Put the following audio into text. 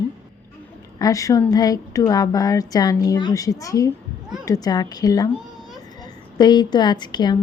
আর সন্ধ্যায় একটু আবার চা নিয়ে বসেছি, একটু চা খেলাম। তো এই তো আজকে।